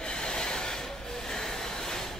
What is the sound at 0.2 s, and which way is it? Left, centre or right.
Train, left.